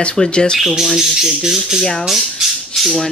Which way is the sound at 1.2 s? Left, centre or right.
Centre.